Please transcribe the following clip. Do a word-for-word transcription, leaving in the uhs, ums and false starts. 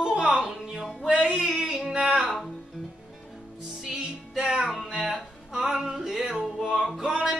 On your way now. See down that unlit walk, gonna.